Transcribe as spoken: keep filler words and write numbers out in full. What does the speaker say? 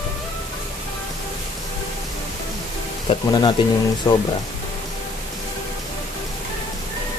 Cut muna natin yung sobra.